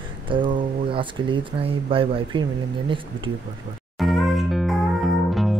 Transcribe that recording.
तो आज के लिए इतना ही, बाय बाय, फिर मिलेंगे नेक्स्ट वीडियो पर।